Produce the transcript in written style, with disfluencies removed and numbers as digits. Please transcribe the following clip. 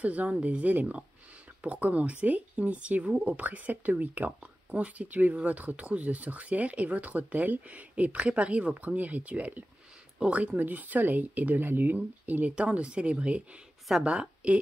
Faisant des éléments. Pour commencer, initiez-vous au précepte Wiccan. Constituez votre trousse de sorcière et votre autel et préparez vos premiers rituels. Au rythme du soleil et de la lune, il est temps de célébrer Sabbat et